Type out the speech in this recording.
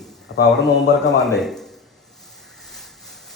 അപ്പൊ അവിടെ നോമ്പറക്കാൻ വേണ്ടേ?